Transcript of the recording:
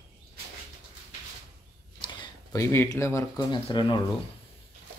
അപ്പോൾ ഈ വീട്ടിലെ വർക്കും എത്ര തന്നെ ഉള്ളൂ.